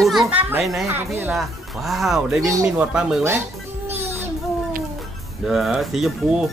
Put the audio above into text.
ดูไหนไหนของพี่ล่ะว้าวได้วินมีหนวดปลาหมึกไหม นีบู เดี๋ยวสีชมพู